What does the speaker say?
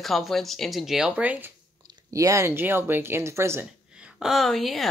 Accomplice into jailbreak? Yeah, and jailbreak into prison. Oh, yeah.